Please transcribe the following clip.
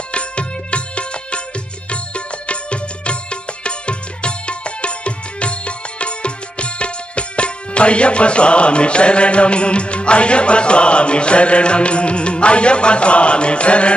అయ్యప్ప స్వామి శరణం, అయ్యప్ప స్వామి శరణం, అయ్యప్ప స్వామి శరణం.